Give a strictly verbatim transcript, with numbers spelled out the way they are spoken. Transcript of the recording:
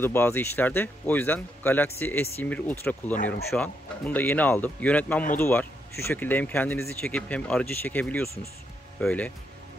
Bazı işlerde. O yüzden Galaxy S yirmi bir Ultra kullanıyorum şu an. Bunu da yeni aldım. Yönetmen modu var. Şu şekilde hem kendinizi çekip hem aracı çekebiliyorsunuz. Böyle.